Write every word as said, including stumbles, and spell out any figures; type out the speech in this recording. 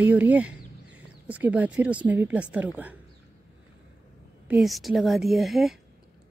हो रही है, उसके बाद फिर उसमें भी प्लास्टर होगा। पेस्ट लगा दिया है।